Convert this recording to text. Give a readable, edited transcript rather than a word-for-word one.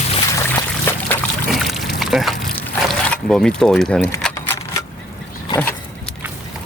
บ่มีโตอยู่แถวนี้